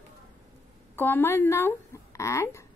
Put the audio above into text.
Common noun and